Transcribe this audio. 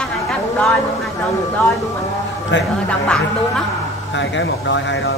Hai cái một đôi luôn, hai đôi một đôi luôn á. Đồng bạc luôn á. Hai cái một đôi, hai đôi.